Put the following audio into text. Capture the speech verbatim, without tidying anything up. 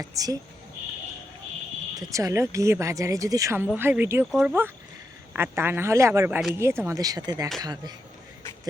যাচ্ছি। তো চলো গিয়ে বাজারে যদি সম্ভব হয় ভিডিও করব, আর তা না হলে আবার বাড়ি গিয়ে তোমাদের সাথে দেখা হবে। তো।